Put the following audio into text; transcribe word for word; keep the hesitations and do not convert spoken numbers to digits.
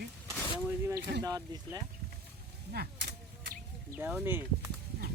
যেমন ওই মানুষের দাওয়াত দিসলে? না। দেওনি।